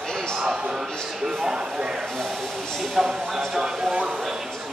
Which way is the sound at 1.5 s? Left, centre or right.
Right.